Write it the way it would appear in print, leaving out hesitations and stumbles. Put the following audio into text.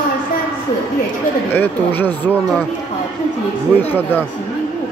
Это уже зона выхода.